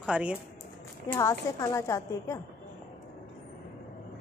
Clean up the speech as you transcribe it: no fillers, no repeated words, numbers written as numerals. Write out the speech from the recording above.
खा रही है। ये हाथ से खाना चाहती है क्या?